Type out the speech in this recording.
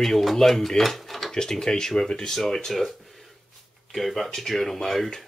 Reel loaded, just in case you ever decide to go back to journal mode.